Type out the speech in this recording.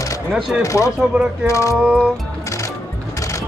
이나씨 보라탑을 할게요.